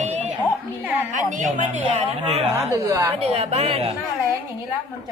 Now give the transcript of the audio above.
อันนี้มะเดื่อนะคะ มะเดื่อ มะเดื่อบ้าน หน้าแรงอย่างนี้แล้วมันจะ